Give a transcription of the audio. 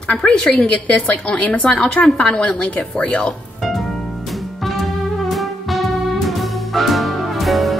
I'm pretty sure you can get this like on Amazon. I'll try and find one and link it for y'all.